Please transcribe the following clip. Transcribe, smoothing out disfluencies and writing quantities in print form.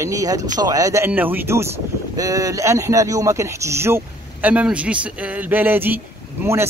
يعني هذا المشروع هذا انه يدوز. الآن حنا اليوم كنحتجوا امام المجلس البلدي بمناسبة.